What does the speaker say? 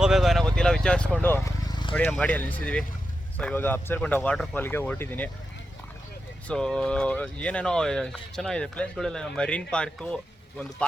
ಹೋಗ್ಬೇಕು ಏನೋ ಗೊತ್ತಿಲ್ಲ, ವಿಚಾರಿಸ್ಕೊಂಡು ನೋಡಿ ನಮ್ಮ ಗಾಡಿಯಲ್ಲಿ ನಿಲ್ಸಿದ್ದೀವಿ. ಸೊ ಇವಾಗ ಅಪ್ಸರಕೊಂಡ ವಾಟರ್ ಫಾಲ್ಗೆ ಹೊರಟಿದ್ದೀನಿ. ಸೊ ಏನೇನೋ ಚೆನ್ನಾಗಿದೆ ಪ್ಲೇಸ್ಗಳೆಲ್ಲ, ಮರೀನ್ ಪಾರ್ಕು ಒಂದು.